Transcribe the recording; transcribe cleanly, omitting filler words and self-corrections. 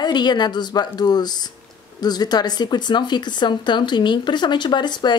Maioria, né, dos Victoria's Secrets não fixam tanto em mim, principalmente o Body Splash.